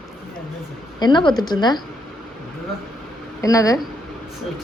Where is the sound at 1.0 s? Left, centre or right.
Centre.